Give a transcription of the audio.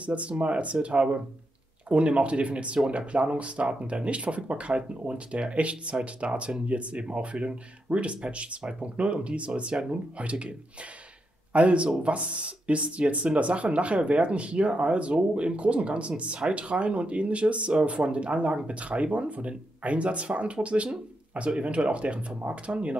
Das letzte Mal erzählt habe. Und eben auch die Definition der Planungsdaten, der Nichtverfügbarkeiten und der Echtzeitdaten jetzt eben auch für den Redispatch 2.0. Um die soll es ja nun heute gehen. Also, was ist jetzt in der Sache? Nachher werden hier also im Großen und Ganzen Zeitreihen und ähnliches von den Anlagenbetreibern, von den Einsatzverantwortlichen, also eventuell auch deren Vermarktern, je